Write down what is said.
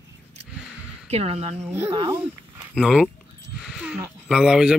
Que no le han dado ningún bocado. No. No. Le ha dado ella.